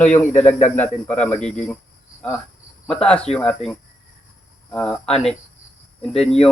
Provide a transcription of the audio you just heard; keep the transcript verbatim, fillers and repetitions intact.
Yung idadagdag natin para magiging ah, mataas yung ating ah, ani. And then yung